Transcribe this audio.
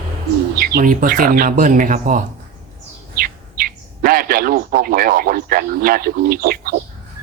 มันมีเปอร์เซ็นต์มาเบิ้ลไหมครับพ่อ น่าจะลูกพ่อหวยออกวันจันทร์น่าจะมี66